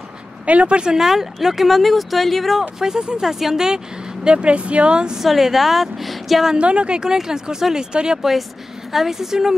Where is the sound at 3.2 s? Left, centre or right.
Centre; by 5.2 s right.